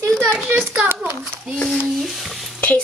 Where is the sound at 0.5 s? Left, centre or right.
Right.